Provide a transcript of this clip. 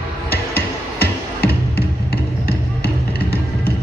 (no speech)